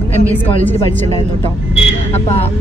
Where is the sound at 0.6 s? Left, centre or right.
Centre.